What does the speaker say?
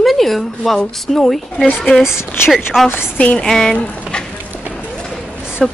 Mana? Wow, snowy. This is Church of Saint Anne. So.